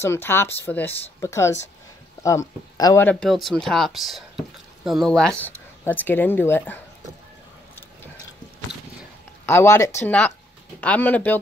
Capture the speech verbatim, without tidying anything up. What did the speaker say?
Some tops for this because um, I want to build some tops. Nonetheless, let's get into it. I want it to not, I'm going to build